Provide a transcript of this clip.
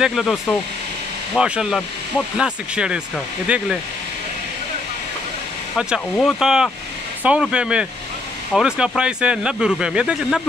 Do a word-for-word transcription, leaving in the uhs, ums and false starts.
देख ले दोस्तों, माशाल्लाह बहुत क्लासिक शेड है इसका, ये देख ले। अच्छा वो था सौ रुपये में और इसका प्राइस है नब्बे रुपये में। ये देख ले नब्बे।